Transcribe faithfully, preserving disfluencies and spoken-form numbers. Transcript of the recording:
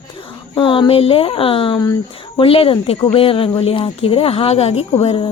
ಆಮೇಲೆ ಒಳ್ಳೆಯದಂತೆ ಕುಬೇರ ರಂಗೋಲಿ ಹಾಕಿದರೆ, ಹಾಗಾಗಿ ಕುಬೇರ.